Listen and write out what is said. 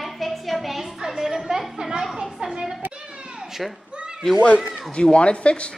I fix your bangs a little bit? Can I fix a little bit? Sure. Do you want it fixed?